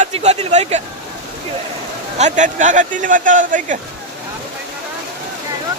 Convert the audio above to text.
ಚಿಕ್ಕೋತಿಲ್ಲ bike. ಆಯ್ತು, ಮ್ಯಾಗ ಇಲ್ಲಿ ಬರ್ತಾಳ ಬೈಕ್.